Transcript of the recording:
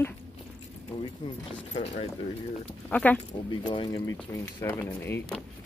Well, we can just cut right through here. Okay. We'll be going in between 7 and 8.